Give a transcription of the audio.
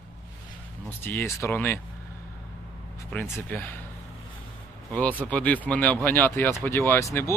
Ну, з тієї сторони, в принципі, велосипедист мене обганяти, я сподіваюся, не буде.